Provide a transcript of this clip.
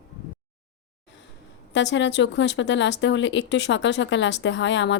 তাছাড়া চক্ষু হাসপাতাল আসতে হলে একটু সকাল সকাল আসতে হয়।